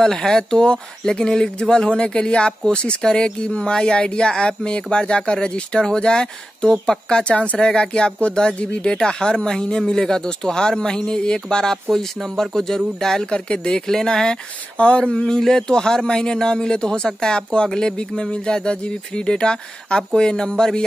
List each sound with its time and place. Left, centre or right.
0.0 s speech: centre